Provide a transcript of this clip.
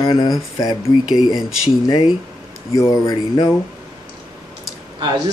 China, Fabrique en Chine. You already know. I just.